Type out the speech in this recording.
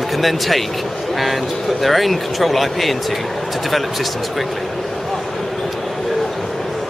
Can then take and put their own control IP into to develop systems quickly.